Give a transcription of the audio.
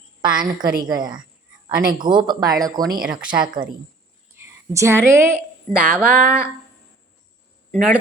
પાન કરી ગયા અને ગોપ બાળકોની રક્ષા કરી. જ્યારે દાવાનળ.